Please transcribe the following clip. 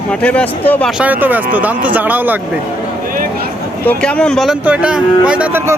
মাঠে ব্যস্ত, বাসায় তো ব্যস্ত, ধান তো ঝাড়াও লাগবে। তো কেমন বলেন তো, এটা কয় দাঁতের গরু?